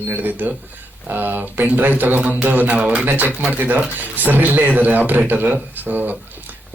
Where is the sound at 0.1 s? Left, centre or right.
Right.